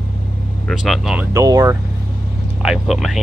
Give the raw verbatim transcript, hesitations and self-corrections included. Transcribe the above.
There's nothing on the door. I can put my hand.